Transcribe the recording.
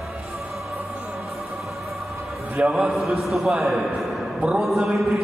Для вас выступает бронзовый